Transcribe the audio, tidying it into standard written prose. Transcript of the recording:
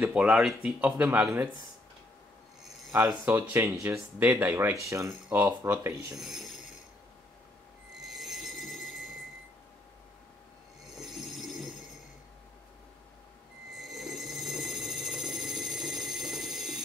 The polarity of the magnets also changes the direction of rotation.